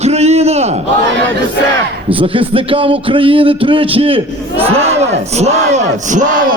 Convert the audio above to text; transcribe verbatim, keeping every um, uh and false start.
Україна! Понад усе! Захисникам України тричі! Слава! Слава! Слава!